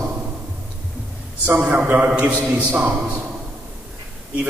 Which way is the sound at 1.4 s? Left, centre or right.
Right.